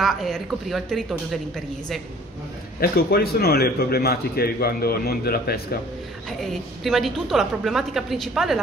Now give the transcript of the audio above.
Ricopriva il territorio dell'Imperiese. Ecco, quali sono le problematiche riguardo il mondo della pesca? Prima di tutto la problematica principale è la